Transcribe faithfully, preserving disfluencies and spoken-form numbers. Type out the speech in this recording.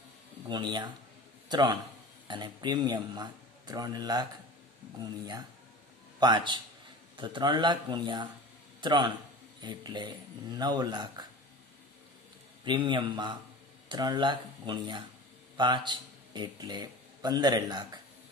ગુણ્યા ત્રણ અને પ્રીમિયમમાં ત્રણ લાખ ગુણ્યા પાંચ. તો ત્રણ લાખ ગુણ્યા ત્રણ એટલે નવ લાખ, પ્રીમિયમમાં ત્રણ લાખ ગુણ્યા પાંચ એટલે પંદર લાખ.